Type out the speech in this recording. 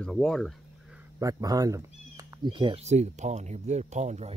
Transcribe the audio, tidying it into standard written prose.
The water back behind them, you can't see the pond here, but there's a pond right.